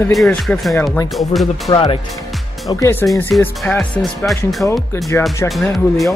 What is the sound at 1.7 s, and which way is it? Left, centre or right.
Speech, centre.